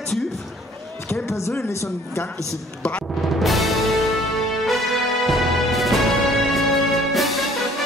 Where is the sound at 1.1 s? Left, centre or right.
Left.